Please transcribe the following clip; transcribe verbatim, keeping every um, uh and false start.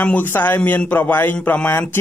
មួយខ្សែមានប្រវែងប្រមាណ